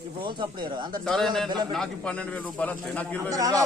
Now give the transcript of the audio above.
సరే, నాకు 12,000 రూపాయలు వస్తాయి, నాకు 20,000.